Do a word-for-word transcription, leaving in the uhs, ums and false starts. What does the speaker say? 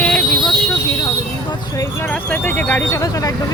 বিভৎস ভিড় হবে, বিভৎস। এইগুলো রাস্তায় তো এই যে গাড়ি চলাচল একদমই।